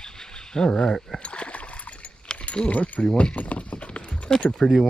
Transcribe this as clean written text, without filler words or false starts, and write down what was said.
All right. Ooh, that's a pretty one. That's a pretty one.